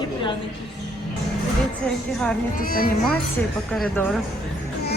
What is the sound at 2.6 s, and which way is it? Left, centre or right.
Speech, left.